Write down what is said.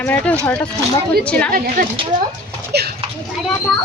ক্যামেরাটা ধরাটা সম্ভব হচ্ছে না।